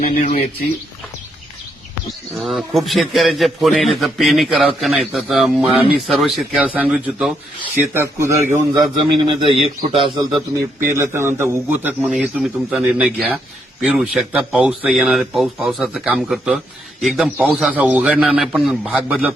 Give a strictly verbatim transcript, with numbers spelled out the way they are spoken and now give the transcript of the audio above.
याची अं, खूप शेतकऱ्याचे फोन येले तर पेरणी करावं का नाही, तर तर म- आम्ही सर्व शेतकऱ्याला सांगू इच्छितो, शेतात कुदळ घेऊन जा, जमिनीमध्ये एक फूट असेल तर तुम्ही पेरलं तर नंतर उगवतात म्हणून हे तुम्ही तुमचा निर्णय घ्या, पेरू शकता. पाऊस तर येणार आहे, पाऊस पावसाचं काम करतो. एकदम पाऊस असा उघडणार नाही, पण भाग बदलत.